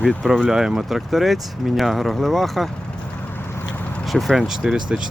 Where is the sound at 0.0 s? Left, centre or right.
Centre.